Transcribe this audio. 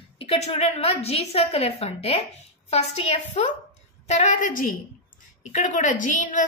ఇక్కడ చూడండి మా, G circle F అంటే ఫస్ట్ ఎఫ్ తర్వాత జీ. ఇక్కడ కూడా జీ ఇన్వర్స్.